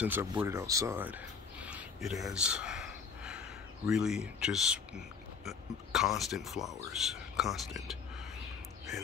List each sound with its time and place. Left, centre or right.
0.0 s speech: centre